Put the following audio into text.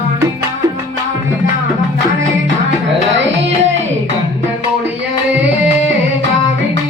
Kannan மொழியரே. Kavini.